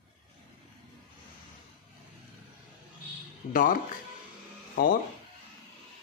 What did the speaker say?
Dark or